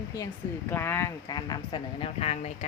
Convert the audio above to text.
เพียงสื่อกลางการนำเสนอแนวทางในการ